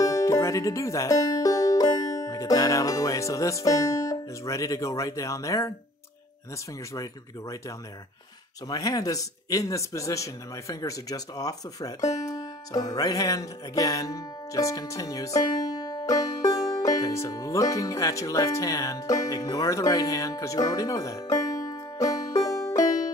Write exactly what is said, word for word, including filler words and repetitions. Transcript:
Get ready to do that. Let me get that out of the way. So this finger is ready to go right down there, and this finger's ready to go right down there. So my hand is in this position, and my fingers are just off the fret. So my right hand, again, just continues. Okay, so looking at your left hand, ignore the right hand because you already know that.